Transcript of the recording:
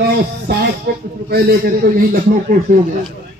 और सास को कुछ रुपए लेकर के यहीं लखनऊ कोर्ट से हो गया।